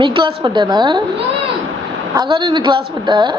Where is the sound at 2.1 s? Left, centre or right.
Centre.